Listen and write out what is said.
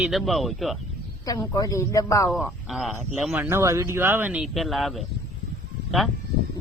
દબાવો છો. ટંકોરી દબાવો. હા, એટલે અમારા નવા વિડીયો આવે ને એ પેલા આવે. હા.